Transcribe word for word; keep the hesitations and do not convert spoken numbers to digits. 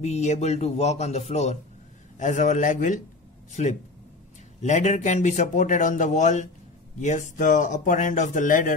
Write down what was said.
Be able to walk on the floor as our leg will slip. Ladder can be supported on the wall. Yes, the upper end of the ladder.